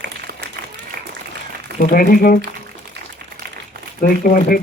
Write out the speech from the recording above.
So very good. سو اک وار فیر۔